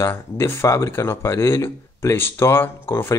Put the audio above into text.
De fábrica no aparelho, Play Store, como eu falei.